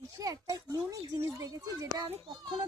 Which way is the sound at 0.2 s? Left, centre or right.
Right.